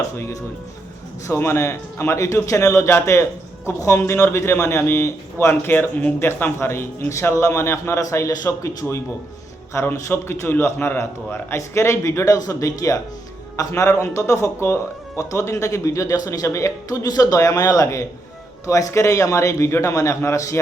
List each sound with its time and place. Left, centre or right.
1.3 s a man's voice: left